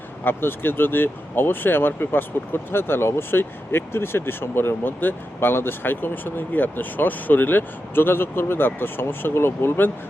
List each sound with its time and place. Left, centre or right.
0.3 s speech: left